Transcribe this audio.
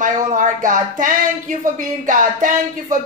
My whole heart, God. Thank you for being God. Thank you for